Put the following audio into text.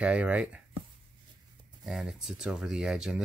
Okay, right? And it sits over the edge, and